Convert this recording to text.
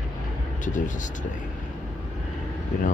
to do this today. You know.